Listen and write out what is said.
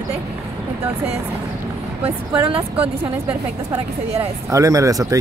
Entonces, pues fueron las condiciones perfectas para que se diera esto. Hábleme de la estrategia.